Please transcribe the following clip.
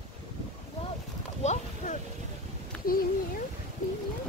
What? Here.